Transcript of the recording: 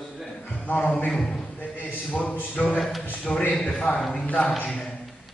No, un minuto. E si dovrebbe fare un'indagine.